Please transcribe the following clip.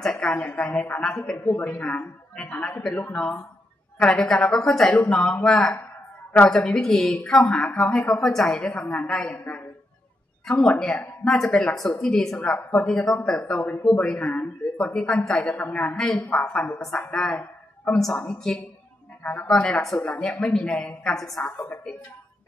จัดการอย่างไรในฐานะที่เป็นผู้บริหาร ในฐานะที่เป็นลูกน้อง ขณะเดียวกันเราก็เข้าใจลูกน้องว่า เราจะมีวิธีเข้าหาเขาให้เขาเข้าใจและทำงานได้อย่างไร ทั้งหมดเนี่ยน่าจะเป็นหลักสูตรที่ดีสำหรับคนที่จะต้องเติบโตเป็นผู้บริหาร หรือคนที่ตั้งใจจะทำงานให้ฝ่าฟันอุปสรรคได้เพราะมันสอนให้คิดนะคะแล้วก็ในหลักสูตรเหล่านี้ไม่มีในการศึกษาปกติ